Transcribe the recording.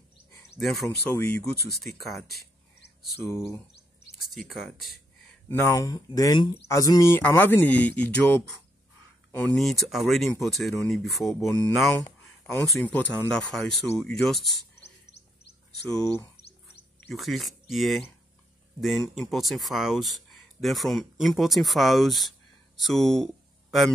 Then from survey you go to SteelCAD. So SteelCAD. Now then, assuming I'm having a job on it, I already imported on it before, but now I want to import another file. So you just, so you click here, then importing files. Then from importing files, so